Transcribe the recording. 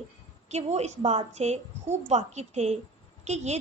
कि वो इस बात से खूब वाकिफ़ थे कि ये।